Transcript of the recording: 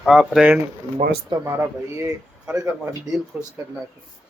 આ ફ્રેન્ડ મસ્ત, મારા ભાઈએ ખરેખર મારું દિલ ખુશ કરી નાખ્યું.